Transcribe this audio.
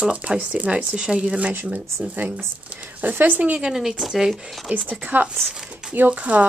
Post-it notes to show you the measurements and things. But the first thing you're going to need to do is to cut your card.